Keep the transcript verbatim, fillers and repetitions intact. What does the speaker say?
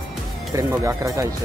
Train बघूया अकरा चाळीस.